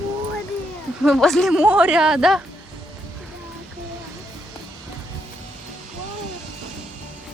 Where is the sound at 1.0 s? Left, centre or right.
Centre.